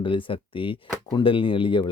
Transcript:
சக்தி குண்டலினி எளிய.